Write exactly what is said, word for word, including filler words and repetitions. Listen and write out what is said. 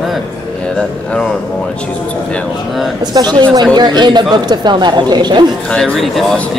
Yeah, that I don't want to choose between that one. No, Especially when you're in a book to film adaptation. They're really different.